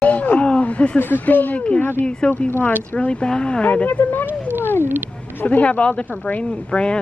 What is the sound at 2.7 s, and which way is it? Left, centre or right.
Speech, left.